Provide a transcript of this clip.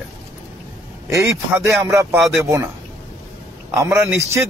এই ফাঁদে আমরা পা দেব না। আমরা নিশ্চিত।